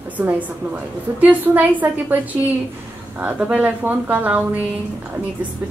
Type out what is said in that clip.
सुनाइसक्नु भएको छ। त्यो सुनाइसकेपछि तपाईँलाई फोन कल आउने अनि त्यसपछि।